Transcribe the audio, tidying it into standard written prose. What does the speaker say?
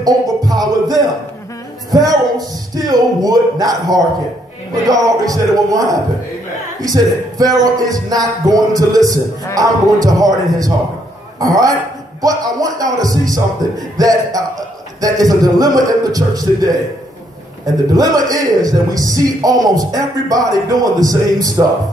Overpower them. Pharaoh still would not hearken. But God already said it wasn't going to happen. Amen. He said, Pharaoh is not going to listen. I'm going to harden his heart. All right? But I want y'all to see something that is a dilemma in the church today. And the dilemma is that we see almost everybody doing the same stuff.